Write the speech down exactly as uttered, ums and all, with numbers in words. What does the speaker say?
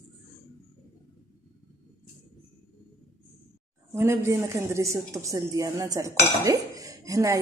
وهنا بدينا كندريسيو الطبسيل ديالنا تاع ال complet. هنا.